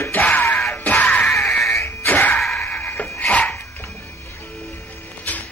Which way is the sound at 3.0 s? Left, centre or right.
Left.